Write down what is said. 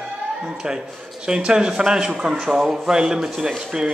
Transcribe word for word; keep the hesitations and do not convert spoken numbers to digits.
Okay, so in terms of financial control, very limited experience.